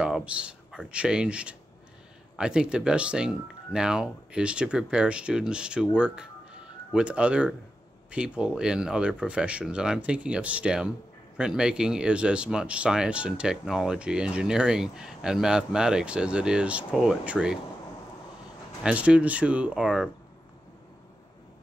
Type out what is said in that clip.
Jobs are changed. I think the best thing now is to prepare students to work with other people in other professions. And I'm thinking of STEM. Printmaking is as much science and technology, engineering and mathematics as it is poetry. And students who are